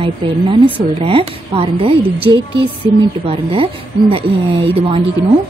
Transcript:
இப்போ என்னன்னு சொல்கிறேன் பாருங்கள். இது JK cement பாருங்கள். இது வாங்கிக்கணும்.